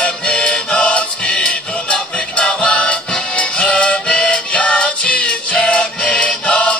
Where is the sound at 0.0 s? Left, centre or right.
Left.